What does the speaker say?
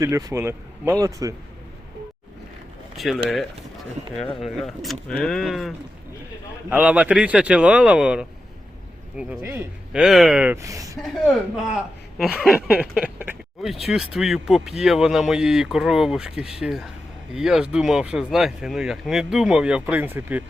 Телефонах. Молодці. Ce l'è. A lavatrice ce l'ho al lavoro? Sì. Ma Ой, чувствую, поп'є вона моєї коровушки ще. Я ж думав, що, знаєте, ну як, не думав я, в принципі.